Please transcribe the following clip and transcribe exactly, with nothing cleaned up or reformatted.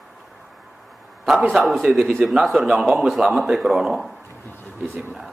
Tapi sakwise di Hizib Nasr nyangkamu slamet e krana Hizib Nasr.